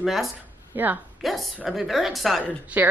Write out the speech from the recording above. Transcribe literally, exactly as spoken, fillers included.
Mask? Yeah. Yes, I'd be very excited. Sherry?